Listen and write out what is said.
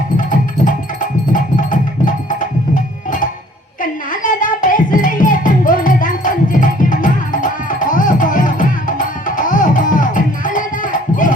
கண்ணாலதான் பேசுறீங்க, தங்கோன்னு தான் கொஞ்சுறீங்க மாமா. ஆமா. மாமா. ஆமா. கண்ணாலதான்.